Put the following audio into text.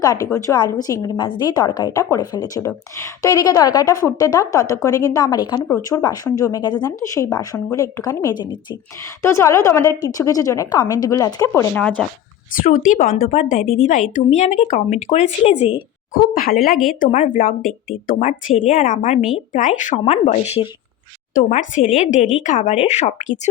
গাটি কচু, আলু, চিংড়ি মাছ দিয়ে তরকারিটা করে ফেলেছিল। তো এদিকে তরকারিটা ফুটতে থাক, ততক্ষণে কিন্তু আমার এখানে প্রচুর বাসন জমে গেছে জানো তো, সেই বাসনগুলো একটুখানি মেজে নিচ্ছি। তো চলো তোমাদের কিছু কিছু জনের কমেন্টগুলো আজকে পড়ে নেওয়া যাক। শ্রুতি বন্দ্যোপাধ্যায় দিদিভাই, তুমি আমাকে কমেন্ট করেছিলে যে খুব ভালো লাগে তোমার ব্লগ দেখতে, তোমার ছেলে আর আমার মেয়ে প্রায় সমান বয়সের, তোমার ছেলের ডেলি খাবারের সব কিছু।